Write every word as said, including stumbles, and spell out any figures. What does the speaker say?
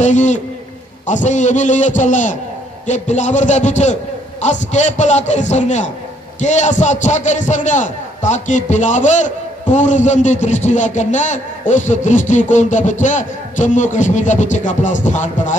असें ये भी लेइयै चलना है कि बिलावर दे बिच अस केह् भला करी सकने आं, केह् अस अच्छा करी सकने आं, ताकि बिलावर टूरिज्म दी दृष्टि दा कन्नै उस दृष्टिकोण दे बिच जम्मू कश्मीर दे बिच इक अपना स्थान बनाए।